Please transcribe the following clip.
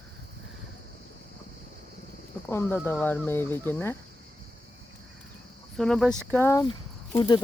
Bak onda da var meyve gene. Sonra başka burada da.